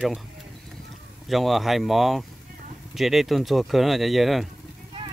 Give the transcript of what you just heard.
Zoo uas hais mov ntses dej tuaj ntxuag kawg na cov yawg na.